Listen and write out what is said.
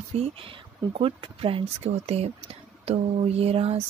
काफ़ी good brands के होते हैं। तो ये रहा।